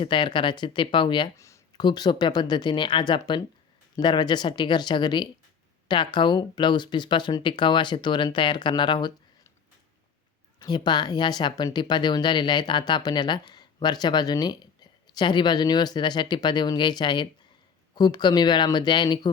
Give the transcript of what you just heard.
तयार करायचे ते पाहूया. खूप सोप्या पद्धतीने आज आपण दरवाजासाठी घरच्या घरी टाकाऊ ब्लाऊज पीसपासून टिकाऊ असे तोरण तयार करणार आहोत. हे पहा, ह्या अशा आपण टिपा देऊन झालेल्या आहेत. आता आपण याला वरच्या बाजूने चारी बाजूने व्यवस्थित अशा टिपा देऊन घ्यायच्या आहेत. खूप कमी वेळामध्ये आणि खूप.